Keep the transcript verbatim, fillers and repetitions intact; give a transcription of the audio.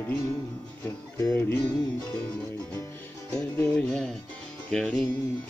Калинка, калинка моя, да я, калинка.